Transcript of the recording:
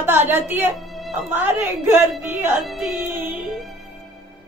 आ जाती है, हमारे घर नहीं आती।